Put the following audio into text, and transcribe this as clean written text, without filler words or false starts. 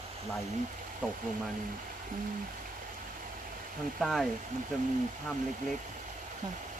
ไหลตกลงมานี่ อืม ข้างใต้มันจะมีถ้ำเล็ก ค่ะ